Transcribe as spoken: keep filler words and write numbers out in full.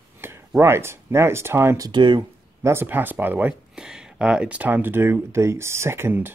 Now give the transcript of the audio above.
Right, now it's time to do, that's a pass by the way, uh, it's time to do the second.